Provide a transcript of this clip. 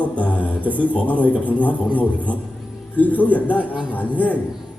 แต่จะซื้อของอะไรกับทางร้านของเราหรือครับ คือเขาอยากได้อาหารแห้ง